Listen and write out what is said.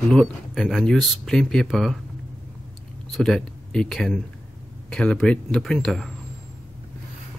Load an unused plain paper so that it can calibrate the printer.